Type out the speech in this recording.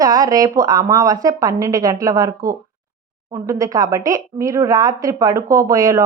రేపు అమావాస్య 12 గంటల వరకు ఉంటుంది కాబట్టి మీరు రాత్రి పడుకోబోయే.